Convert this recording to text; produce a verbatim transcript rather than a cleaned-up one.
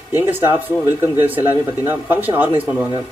எங்கள் ஸ்டாஃப்ஸும் welcome girls எல்லாமே பார்த்தீங்கன்னா ஃபங்க்ஷன் ஆர்கனைஸ் பண்ணுவாங்க.